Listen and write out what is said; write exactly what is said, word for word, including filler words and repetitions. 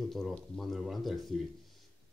Todos los mandos del volante del Civic.